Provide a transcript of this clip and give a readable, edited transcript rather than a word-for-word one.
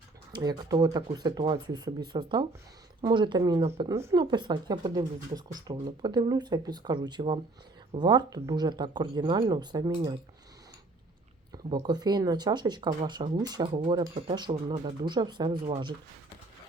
Як хто таку ситуацію собі создав, можете мені написати, я подивлюсь безкоштовно. Подивлюся і підскажу, чи вам варто дуже так кардинально все міняти. Бо кофейна чашечка ваша гуща говорить про те, що вам треба дуже все зважити.